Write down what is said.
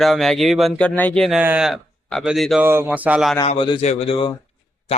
Maggi બી બંધ કરી નાખી ને આ બધી તો મસાલા ને આ બધું છે બધું.